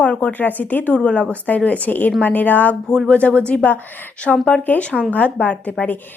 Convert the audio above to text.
কর্কট রাশিতে দুর্বল অবস্থায় রয়েছে। এর মানে রাগ, ভুল বোঝাবুঝি বা সম্পর্কে সংঘাত বাড়তে পারে।